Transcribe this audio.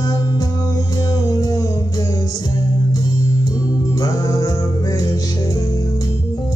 I know you'll understand, my Michelle.